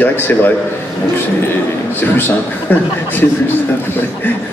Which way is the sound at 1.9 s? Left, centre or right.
Left.